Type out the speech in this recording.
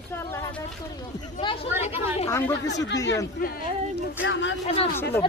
আমগো কিছু দিয়েন।